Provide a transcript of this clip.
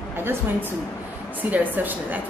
I just went to see the receptionist.